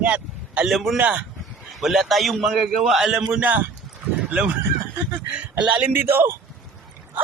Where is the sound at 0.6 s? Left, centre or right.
Centre.